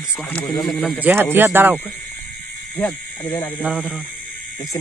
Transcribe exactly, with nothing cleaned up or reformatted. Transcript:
জেহাদ, জিহাদ দাঁড়াও, জিহাদ আগে দেন, আগে দাঁড়াও দাঁড়াও। দেখছেন?